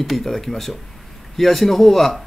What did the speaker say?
ていただきましょう。日足の方は。